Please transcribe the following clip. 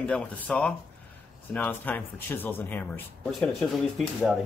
I'm done with the saw, so now it's time for chisels and hammers. We're just going to chisel these pieces out of